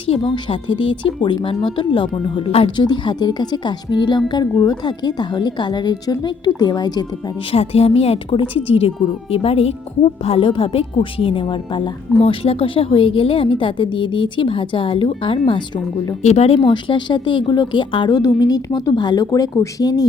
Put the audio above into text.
এবং সাথে দিয়েছি পরিমাণ মতন লবণ হলুদ। আর যদি হাতের কাছে কাশ্মীরি লঙ্কার গুঁড়ো থাকে তাহলে কালারের জন্য একটু দেওয়াই যেতে পারে। সাথে আমি অ্যাড করেছি জিরে গুঁড়ো। এবারে খুব ভালোভাবে কষিয়ে নেওয়ার পালা। মশলা কষা হয়ে গেলে আমি তাতে দিয়ে দিয়েছি ভাজা আলু আর মাশরুমগুলো। এবারে মশলার সাথে এগুলোকে আরও 2 মিনিট মতো ভালো করে কষিয়ে নিয়ে।